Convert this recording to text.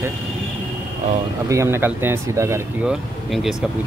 और अभी हम निकलते हैं सीधा घर की ओर, क्योंकि इसका पूजा।